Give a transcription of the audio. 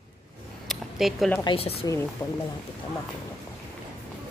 Update ko lang kayo sa swimming pool. Malapit na mapuno.